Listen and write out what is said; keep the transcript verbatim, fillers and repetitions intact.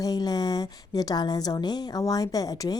ဟိန်းလမ်းမြစ်တာလမ်းဆုံနှင့်အဝိုင်းဘက်အတွင်း။